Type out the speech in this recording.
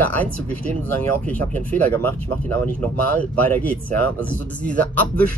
Einzugestehen und zu sagen, ja, okay, ich habe hier einen Fehler gemacht, ich mache den aber nicht nochmal, weiter geht's, ja. Das ist so diese Abwischen.